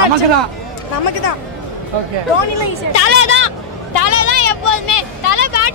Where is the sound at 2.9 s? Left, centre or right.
Left.